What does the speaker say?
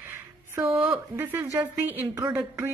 So this is just the introductory.